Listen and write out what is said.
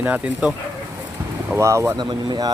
Natin to. Kawawa naman yung may